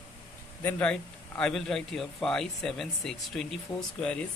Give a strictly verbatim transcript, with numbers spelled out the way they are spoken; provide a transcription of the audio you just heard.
Then write, I will write here five seven six, twenty-four square is.